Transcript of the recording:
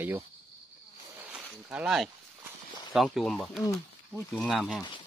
อยู่ ขาลาย สองจูมบ่ อุ้ย จูมงามแฮง